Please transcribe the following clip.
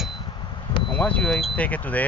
And once you take it to the